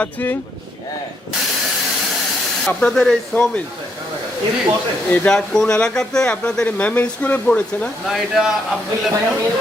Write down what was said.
আছি। আপনাদের এই সমিল এটা কোন এলাকাতে? আপনাদের ম্যামের স্কুলে পড়েছে না? না, এটা আব্দুল্লাহ।